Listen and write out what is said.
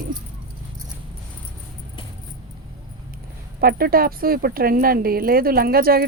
పట్టు టాప్స్ ఇప్పుడు ట్రెండ్ అండి. లేదు లంగా జాకెట్.